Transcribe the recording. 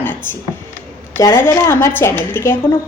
বানাচ্ছি। যারা যারা আমার চ্যানেলটিকে এখনও